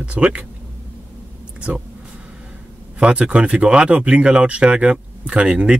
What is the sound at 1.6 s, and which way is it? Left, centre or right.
Speech, right.